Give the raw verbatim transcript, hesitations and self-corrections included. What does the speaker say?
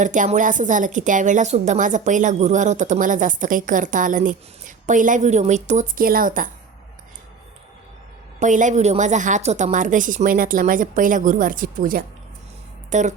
तर त्यामुळे असं झालं की त्यावेळेलासुद्धा माझा पहिला गुरुवार होता, तर मला जास्त काही करता आलं नाही. पहिला व्हिडिओ मी तोच केला होता. पहिला व्हिडिओ माझा हाच होता, मार्गशीर्ष महिन्यातला माझ्या पहिल्या गुरुवारची पूजा. तर.